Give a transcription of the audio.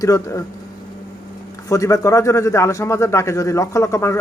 প্রতিবাদ করার জন্য যদি আলেম সমাজের ডাকে যদি লক্ষ লক্ষ মানুষ।